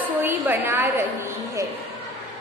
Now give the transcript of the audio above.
रसोई बना रही है।